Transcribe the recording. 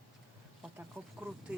Отак обкрутила.